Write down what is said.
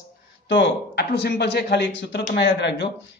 તો આટલું સિમ્પલ છે, ખાલી એક સૂત્ર તમે યાદ રાખજો.